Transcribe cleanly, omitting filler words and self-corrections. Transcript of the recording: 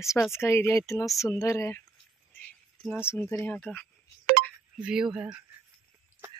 आसपास का एरिया इतना सुंदर है, इतना सुंदर यहाँ का व्यू है।